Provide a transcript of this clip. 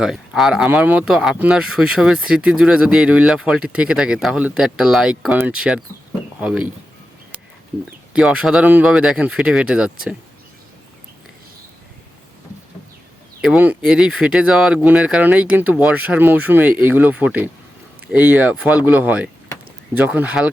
হয়। আর আমার মতো আপনার শৈশবের স্মৃতি জুড়ে যদি এই রুইল্লা ফলটি থেকে থাকে তাহলে তো একটা like, comment, share হবেই। কি অসাধারণভাবে দেখেন ফেটে ফেটে যাচ্ছে, এবং এরই ফেটে যাওয়ার গুণের কারণেই কিন্তু বর্ষার মৌসুমে এইগুলো ফোটে, এই ফলগুলো হয়। যখন হালকা।